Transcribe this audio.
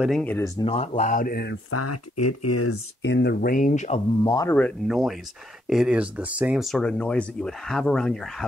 It is not loud, and in fact, it is in the range of moderate noise. It is the same sort of noise that you would have around your house.